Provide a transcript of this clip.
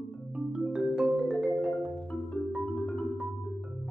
(no speech)